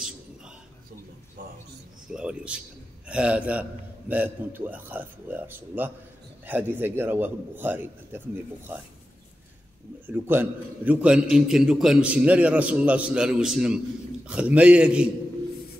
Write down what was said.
رسول الله صلى الله عليه وسلم. هذا ما كنت أخاف يا رسول الله. Lḥadit-agi رواه البخاري, anta البخاري. Lukan, imken lukan ur s-yenni ara i رسول الله صلى الله عليه وسلم xdem ayagi,